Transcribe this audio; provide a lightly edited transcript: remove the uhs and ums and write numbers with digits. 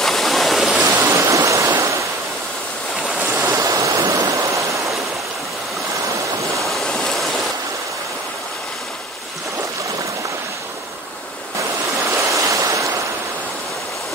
(no speech)